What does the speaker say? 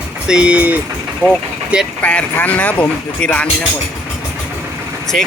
4 6 7 8 คันนะครับผมอยู่ที่ร้านนี้ทั้งหมด เช็ค